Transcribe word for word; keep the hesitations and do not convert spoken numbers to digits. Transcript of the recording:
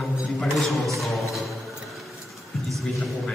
Preparation, so this winter.